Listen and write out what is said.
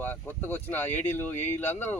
కొత్తగా వచ్చిన ఏడీలు ఏఈలు అందరూ.